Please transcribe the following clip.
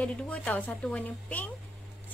Ada dua tau, satu warna pink.